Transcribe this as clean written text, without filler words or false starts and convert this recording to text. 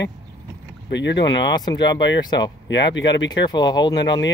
But you're doing an awesome job by yourself. Yep, you got to be careful of holding it on the